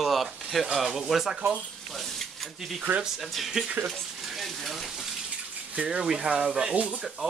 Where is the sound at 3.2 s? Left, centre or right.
Centre.